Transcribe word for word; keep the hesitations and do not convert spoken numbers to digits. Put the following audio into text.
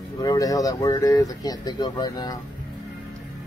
Whatever the hell that word is, I can't think of right now.